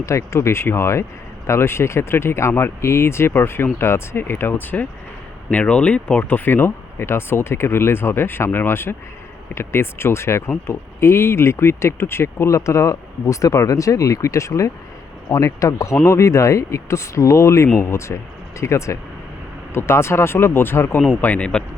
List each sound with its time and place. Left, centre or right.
0.0 s speech: left
21.2 s speech: left